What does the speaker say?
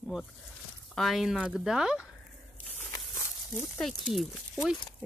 Вот. А иногда вот такие вот. Ой,